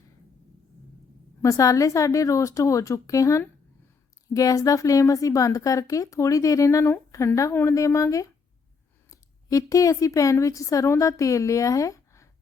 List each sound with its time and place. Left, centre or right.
1.4 s a woman's voice: left